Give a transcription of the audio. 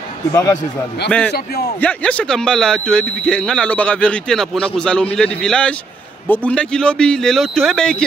Le bagage ezali. Mais ya Shaka Mbala, toyebi ke ngai nalobaka vérité na mpona kozala au milieu du village. Bobundaki lobi, lelo toyebeki.